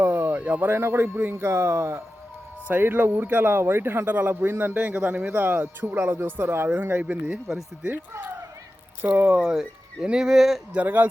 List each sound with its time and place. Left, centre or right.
0.0 s speech: right
1.5 s speech: right
2.6 s speech: right
9.0 s speech: right
9.4 s speech: centre
10.8 s speech: right